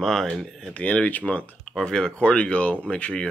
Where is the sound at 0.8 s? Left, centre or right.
Left.